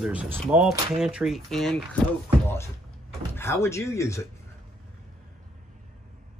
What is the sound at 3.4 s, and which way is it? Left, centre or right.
Speech, centre.